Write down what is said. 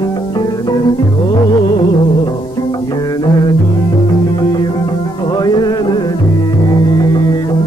يا نادر، يا نادر، يا نادر.